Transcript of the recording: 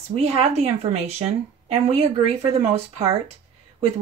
We have the information, and we agree for the most part with